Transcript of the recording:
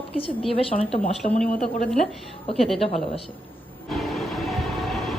কিছু দিয়ে বেশ অনেকটা মশলা মুড়ি মতো করে দিলে ও খেতে এটা ভালোবাসে।